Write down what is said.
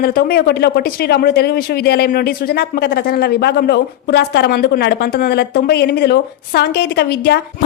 1991లో పొట్టి శ్రీరాములు తెలుగు విశ్వవిద్యాలయం నుండి సృజనాత్మకత రచనల విభాగంలో పురస్కారం అందుకున్నాడు. 1998లో సాంకేతిక విద్య.